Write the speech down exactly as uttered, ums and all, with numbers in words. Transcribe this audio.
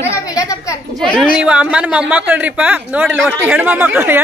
ನೀವು ಅಮ್ಮನ ಮೊಮ್ಮಕ್ಕಳ್ರಿಪ್ಪ ನೋಡ್ರಿ, ಅಷ್ಟು ಹೆಣ್ಣು ಮೊಮ್ಮಕ್ಕಳು.